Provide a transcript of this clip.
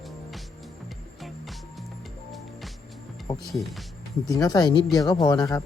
โอเค จริงๆก็ใส่นิดเดียวก็พอนะครับ